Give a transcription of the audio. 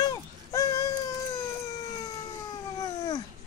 No! Ah!